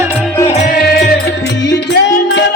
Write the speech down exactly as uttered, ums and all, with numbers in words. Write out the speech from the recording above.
है। पीछे।